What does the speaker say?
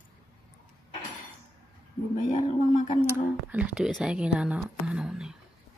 Nggo bayar uang makan karo. Alah, dhuwit saya kira ana anune.